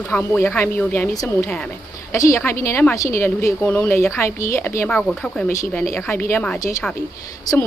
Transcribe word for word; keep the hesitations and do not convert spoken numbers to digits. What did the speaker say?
ထောင်ဖို့ရခိုင်ပြည်ကိုပြန်ပြီးစစ်မှုထမ်းရမယ်။လက်ရှိရခိုင်ပြည်နယ်ထဲမှာရှိနေတဲ့လူတွေအကုန်လုံးလည်းရခိုင်ပြည်ရဲ့အပြင်ပေါက်ကိုထွက်ခွင့်မရှိဘဲနဲ့ရခိုင်ပြည်ထဲမှာအကျဉ်းချပြီးစစ်မှု